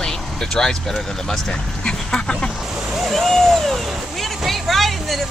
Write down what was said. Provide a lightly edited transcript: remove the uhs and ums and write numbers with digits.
It drives better than the Mustang. We had a great ride in the